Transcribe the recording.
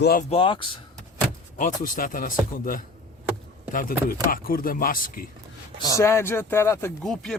Glove box. Otwórz, tata, na sekundę. Tamte drugie. Pa, kurde, maski. Wszędzie teraz te głupie.